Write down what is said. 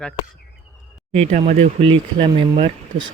রাখছি। এটা আমাদের হোলি খেলা মেম্বার। তো।